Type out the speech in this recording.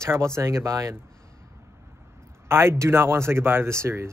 Terrible at saying goodbye, and I do not want to say goodbye to this series.